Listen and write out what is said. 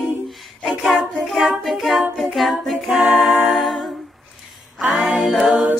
A cap, a cap, a cap, a cap, a cap. I love.